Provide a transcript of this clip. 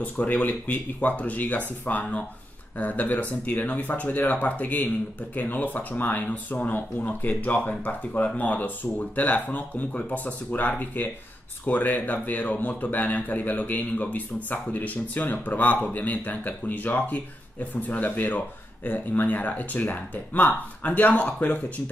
Scorrevole, qui i 4 giga si fanno davvero sentire. Non vi faccio vedere la parte gaming perché non lo faccio mai, non sono uno che gioca in particolar modo sul telefono. Comunque vi posso assicurarvi che scorre davvero molto bene anche a livello gaming. Ho visto un sacco di recensioni, ho provato ovviamente anche alcuni giochi e funziona davvero in maniera eccellente. Ma andiamo a quello che ci